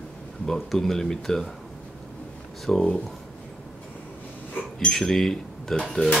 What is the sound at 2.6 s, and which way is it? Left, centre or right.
Speech, centre.